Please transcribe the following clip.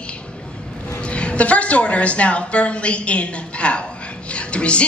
The First Order is now firmly in power. The